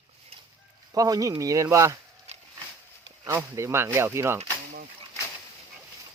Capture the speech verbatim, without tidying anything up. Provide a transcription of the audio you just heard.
พอเขายิงหนีแม่นบ่ เอาได้มั่งแล้วพี่น้อง